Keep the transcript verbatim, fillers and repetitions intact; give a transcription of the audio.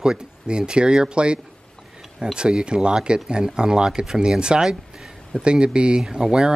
Put the interior plate, that's so you can lock it and unlock it from the inside. The thing to be aware